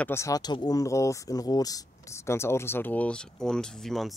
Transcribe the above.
Habe das Hardtop oben drauf in Rot, das ganze Auto ist halt rot und wie man